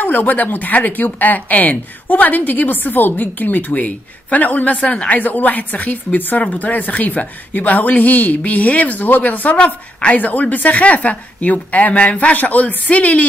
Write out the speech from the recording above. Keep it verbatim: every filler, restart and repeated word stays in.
ولو بدأ بمتحرك يبقى an، وبعدين تجيب الصفة وتضيف كلمة way. فأنا أقول مثلا عايز أقول واحد سخيف بيتصرف بطريقة سخيفة، يبقى هقول he behaves، هو بيتصرف. عايز أقول بسخافه، يبقى ما ينفعش أقول sillily.